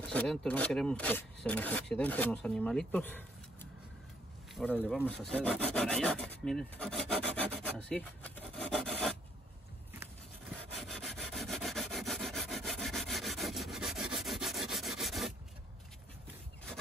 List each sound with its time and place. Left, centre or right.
0.0 s speech: centre
4.7 s speech: centre
7.9 s rub: centre
10.7 s rub: centre